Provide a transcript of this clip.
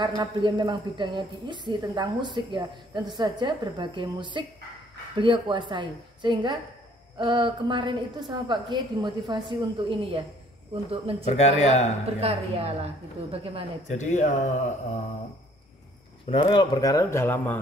Karena beliau memang bidangnya diisi tentang musik ya, tentu saja berbagai musik beliau kuasai. Sehingga kemarin itu sama Pak Kiai dimotivasi untuk ini ya, untuk menciptakan berkarya lah gitu. Bagaimana itu? Jadi sebenarnya kalau berkarya udah lama.